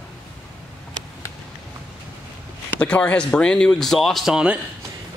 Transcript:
The car has brand new exhaust on it.